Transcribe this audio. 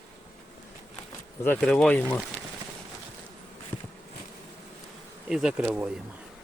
Закриваємо і закриваємо.